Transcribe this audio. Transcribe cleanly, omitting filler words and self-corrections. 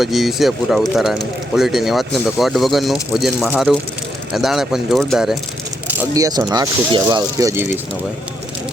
જેવી છે પૂરા ઉતારાની. ક્વોલિટીની વાત કરીએ તો કડ વગરનું, વજનમાં સારું અને દાણે પણ જોરદાર છે. 1108 રૂપિયા ભાવ થયો જીવીસનો ભાઈ.